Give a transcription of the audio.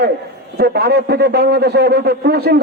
যে ভারত থেকে বাংলাদেশে অবৈধ পুশিং।